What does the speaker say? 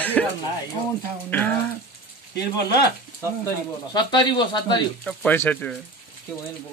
53 70 भयो, 70। 65।